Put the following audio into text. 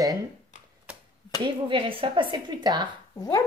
Et vous verrez ça passer plus tard. Voilà.